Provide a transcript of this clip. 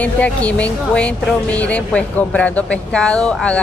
Aquí me encuentro, miren, pues comprando pescado.